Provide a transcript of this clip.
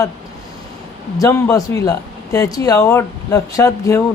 जम बसविला. त्याची आवड लक्षात घेऊन.